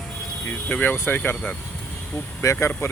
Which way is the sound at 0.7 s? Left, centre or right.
Left.